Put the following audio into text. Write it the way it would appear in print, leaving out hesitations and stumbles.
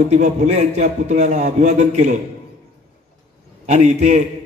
ज्योतिबा फुले यांच्या पुतळ्याला अभिवादन केलं आणि इथे.